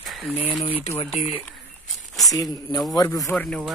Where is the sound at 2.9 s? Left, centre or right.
Left.